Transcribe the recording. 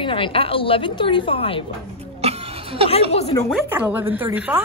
At 11:35. I wasn't awake at 11:35.